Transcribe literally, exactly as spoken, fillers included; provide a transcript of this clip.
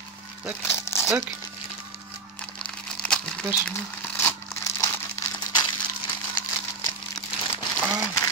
Look, look. Look at. Ah.